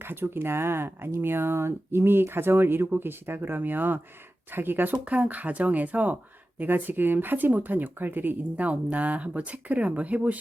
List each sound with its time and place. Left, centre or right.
0.0 s speech: right